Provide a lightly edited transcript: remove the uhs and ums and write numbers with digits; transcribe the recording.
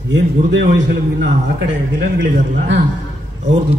ಏನ್ ಗುರುದೇವ್ ಹೊಯ್ಸಳಂಗಿನ ಆ ಕಡೆ ವಿಲನ್ಗಳಿದಾರಲ್ಲ, ಅವ್ರದ್ದು.